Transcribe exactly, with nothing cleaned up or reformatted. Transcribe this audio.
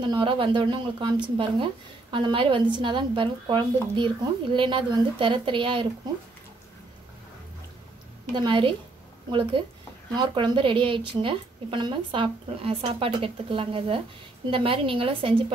இந்த நுரை வந்த உடனே உங்களுக்கு காமிச்சு பாருங்கள். அந்த மாதிரி வந்துச்சுன்னா தான் பாருங்கள் குழம்பு இப்படி இருக்கும். இல்லைன்னா அது வந்து தெர தெரையாக இருக்கும். இந்த மாதிரி உங்களுக்கு மோர் குழம்பு ரெடி ஆயிடுச்சுங்க. இப்போ நம்ம சாப் சாப்பாட்டுக்கு எடுத்துக்கலாங்க. இதை இந்த மாதிரி நீங்களும் செஞ்சு.